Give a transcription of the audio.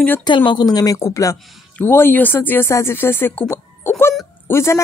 Moun yo tèlman konn renmen koup la. Woy, yo santi yo satisfè se koup. Ou konn, Widiana.